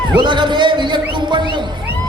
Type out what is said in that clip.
உலகமே வியக்கும் வண்ணம்.